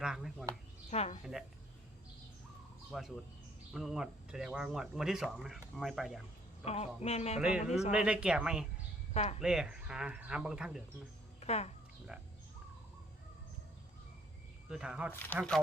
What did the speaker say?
ล่างนะงวดนี้ ค่ะ นั่นแหละว่าสูตรมันงวดแสดงว่างวดที่สองนะไม่ไปอย่างรอบสอง แม่นแม่น ก็เลย งวดที่สอง เลยแก่ไม่ ค่ะ เลยหาบางทางเดือดนะ ค่ะ นั่นแหละคือถ้าเขาทางเก่า